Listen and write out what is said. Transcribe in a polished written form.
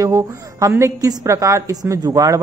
हो हमने किस प्रकार इसमें जुगाड़।